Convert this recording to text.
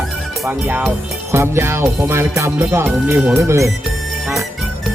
ความยาว ความยาวประมาณกำแล้วก็มีหัวแม่มือ ครับ